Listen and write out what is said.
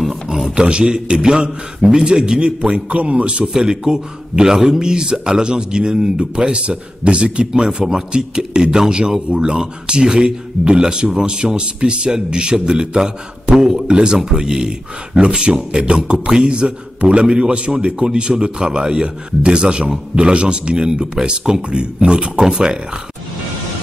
En danger, eh bien, mediaguinée.com se fait l'écho de la remise à l'agence guinéenne de presse des équipements informatiques et d'engins roulants tirés de la subvention spéciale du chef de l'État pour les employés. L'option est donc prise pour l'amélioration des conditions de travail des agents de l'agence guinéenne de presse, conclut notre confrère.